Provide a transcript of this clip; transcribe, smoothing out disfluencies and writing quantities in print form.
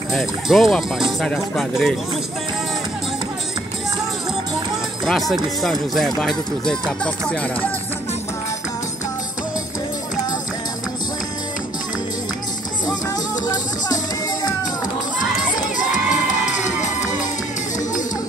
É show, rapaz, sai das quadrilhas. A Praça de São José, bairro do Cruzeiro, Itapipoca, Ceará.